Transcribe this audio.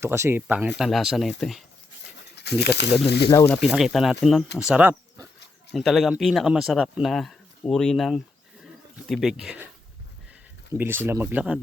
Ito kasi pangit na lasa na ito eh. Hindi katulad ng dilaw na pinakita natin nun. Ang sarap. Yung talagang pinakamasarap na uri ng tibig. Bilis sila maglakad.